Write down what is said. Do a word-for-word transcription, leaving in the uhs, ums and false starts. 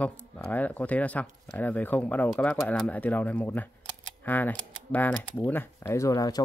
Đấy, có thế là xong. Đấy là về không, bắt đầu các bác lại làm lại từ đầu này, một này, hai này, ba này, bốn này. Đấy, rồi là cho.